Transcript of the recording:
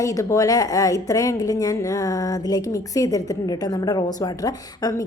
ഇതുപോലെ ഇത്രയെങ്കിലും ഞാൻ അതിലേക്ക് മിക്സ് ചെയ്തെടുത്തിട്ടുണ്ട് കേട്ടോ നമ്മുടെ റോസ് വാട്ടർ. അപ്പം.